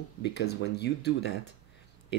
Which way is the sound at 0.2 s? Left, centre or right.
Left.